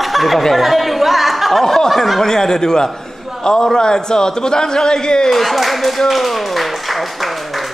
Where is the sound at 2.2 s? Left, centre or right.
Centre.